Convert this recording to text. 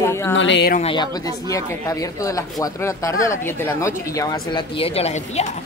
No leyeron allá, pues decía que está abierto de las 4 de la tarde a las 10 de la noche y ya van a ser las 10, ya la gente ya.